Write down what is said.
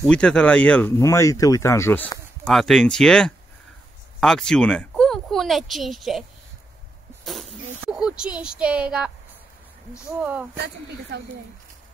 Uită-te la el, nu mai te uita în jos. Atenție! Acțiune! Cum cu necinste? Cu cinste era. Bă. Stați un pic că s-aude.